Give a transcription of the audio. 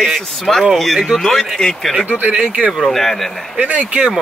Deze smaak hier nooit in kunnen. Ik doe het in één keer, bro. Nee, nee, nee. In één keer, man.